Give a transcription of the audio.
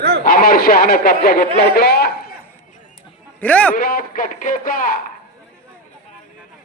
अमर शहानं कब्जा घेतला इकडं. फिरव. विराज कटकेचा.